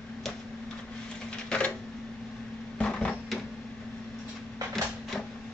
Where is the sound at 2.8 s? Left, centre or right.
Centre.